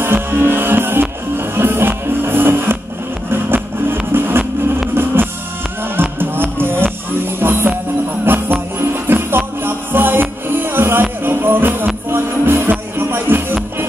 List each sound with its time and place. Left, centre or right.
0.0 s music: right
5.9 s music: right